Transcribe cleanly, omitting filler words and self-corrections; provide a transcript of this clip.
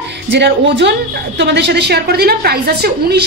যেটার ওজন তোমাদের সাথে শেয়ার করে দিলাম, প্রাইস আছে 19।